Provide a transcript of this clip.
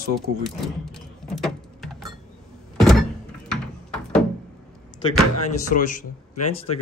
Соку выпью. ТГ, а не срочно. Гляньте ТГ.